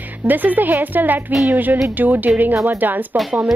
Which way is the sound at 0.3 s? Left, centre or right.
Right.